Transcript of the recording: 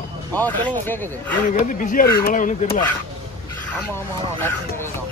ஆ சொல்லுங்க, கேக்குது. எனக்கு வந்து பிஸியாக இருக்கிறதுனால ஒன்றும் தெரியல. ஆமாம் ஆமாம் ஆமாம், கரெக்டு தான்.